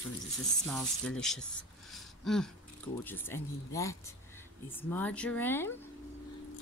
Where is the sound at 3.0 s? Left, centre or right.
Centre.